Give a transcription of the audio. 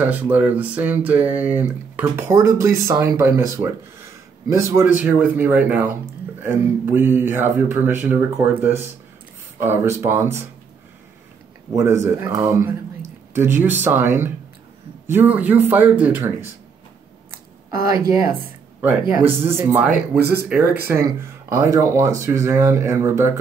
Attached a letter the same day, purportedly signed by Miss Wood. Miss Wood is here with me right now, and we have your permission to record this response. What is it? Did you sign? You fired the attorneys. Yes. Right. Yes. Was this Eric saying, I don't want Suzanne and Rebecca